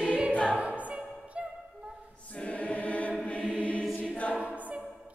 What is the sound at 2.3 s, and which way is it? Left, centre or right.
Choir, left.